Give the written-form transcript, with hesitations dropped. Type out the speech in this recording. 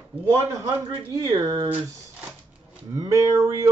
100 years, Mario.